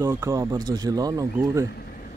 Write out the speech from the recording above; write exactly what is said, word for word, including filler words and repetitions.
Dookoła bardzo zielono, góry.